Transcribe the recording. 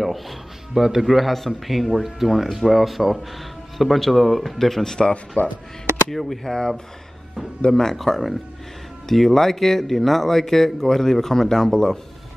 But the grill has some paint work doing it as well, so it's a bunch of little different stuff. But here we have the matte carbon. Do you like it? Do you not like it? Go ahead and leave a comment down below.